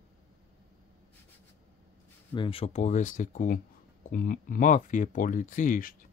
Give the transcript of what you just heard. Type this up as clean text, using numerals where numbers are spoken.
Avem și o poveste cu mafie, polițiști.